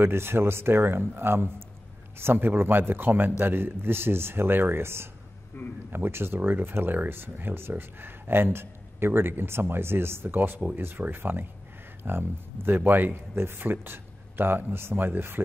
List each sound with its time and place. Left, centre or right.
0.0 s speech: right